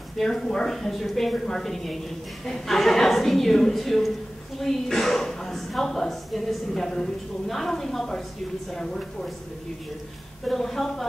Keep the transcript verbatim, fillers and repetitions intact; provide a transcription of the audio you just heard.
Therefore, as your favorite marketing agent, I'm asking you to please uh, help us in this endeavor, which will not only help our students and our workforce in the future, but it'll help us.